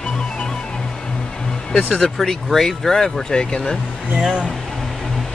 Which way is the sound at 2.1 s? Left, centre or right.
Centre.